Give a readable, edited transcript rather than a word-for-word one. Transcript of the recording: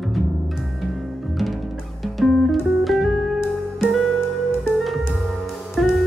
(no speech)